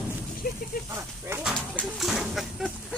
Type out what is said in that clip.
Ready?